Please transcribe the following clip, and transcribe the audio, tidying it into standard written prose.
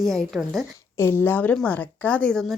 ആയിട്ടുണ്ട്. എല്ലാവരും മറക്കാതെ ഇതൊന്ന്.